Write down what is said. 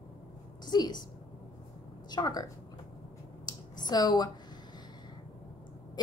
Disease. Shocker. So